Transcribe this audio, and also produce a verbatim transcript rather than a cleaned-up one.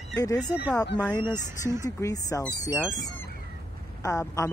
It is about minus two degrees Celsius. Um, I'm